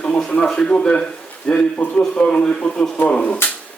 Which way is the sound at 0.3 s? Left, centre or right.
Left.